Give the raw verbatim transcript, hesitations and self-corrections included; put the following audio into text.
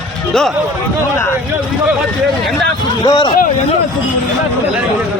இதோ இதோ வரோம்.